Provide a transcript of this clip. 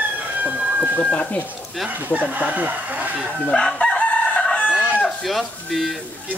Ke Keempat nih? Ya. Di kota keempat nih? Di mana? Oh, di kios di.